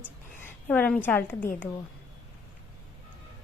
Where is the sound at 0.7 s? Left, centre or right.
Centre.